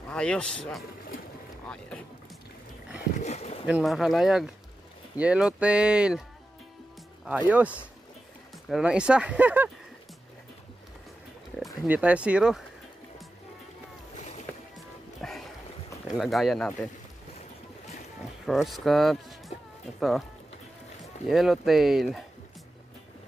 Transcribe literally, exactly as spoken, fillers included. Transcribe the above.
Ayos. Ayos. Yun mga kalayag. Yellowtail. Ayos. Meron ng isa. Hindi tayo zero. Ilagayan natin. First cut. Ito. Yellowtail.